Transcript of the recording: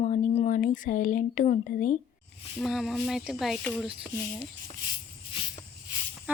Morning morning సైలెంట్గా ఉంటుంది. మా అమ్మమ్మ అయితే బయట ఊడుస్తుంది.